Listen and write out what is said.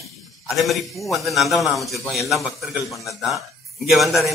அதே மாதிரி பூ வந்து நந்தவனம் அமைச்சிருக்கோம். எல்லாம் பக்தர்கள் பண்ணதுதான். இங்க வந்து அதே.